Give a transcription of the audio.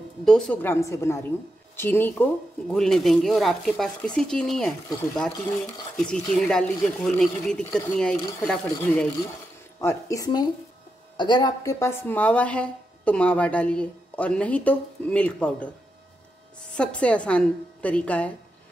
200 ग्राम से बना रही हूँ। चीनी को घुलने देंगे और आपके पास पिसी चीनी है तो कोई बात ही नहीं है, पिसी चीनी डाल लीजिए, घोलने की भी दिक्कत नहीं आएगी, फटाफट घुल जाएगी। और इसमें अगर आपके पास मावा है तो मावा डालिए और नहीं तो मिल्क पाउडर। सबसे आसान तरीका है।